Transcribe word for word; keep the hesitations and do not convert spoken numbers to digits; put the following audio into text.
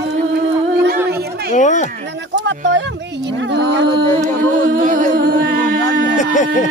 Ừ.